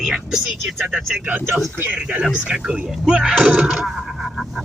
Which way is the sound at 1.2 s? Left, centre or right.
Right.